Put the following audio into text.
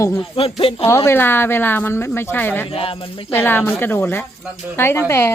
มันเป็น อ๋อเวลามันไม่ใช่แล้ว เวลามันไม่ใช่ เวลามันกระโดดแล้ว ใช้ตั้งแต่